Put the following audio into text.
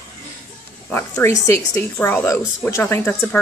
Like $3.60 for all those, which I think that's a